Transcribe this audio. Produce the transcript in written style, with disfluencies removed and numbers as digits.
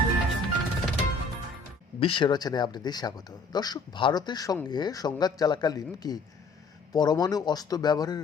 বিশ্বের রচনায় আপনাদের স্বাগত। দর্শক, ভারতের সঙ্গে সংঘাত চলাকালীন কি পরমাণু অস্ত্র ব্যবহারের